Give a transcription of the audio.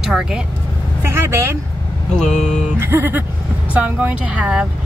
Target. Say hi, babe. Hello. So I'm going to have